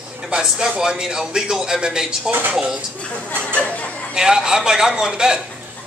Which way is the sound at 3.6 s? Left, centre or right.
Left.